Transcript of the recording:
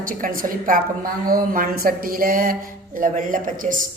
Chicken சொல்லி பார்ப்போம் வாங்க. மண் சட்டியில் இல்லை வெள்ளை பச்சை.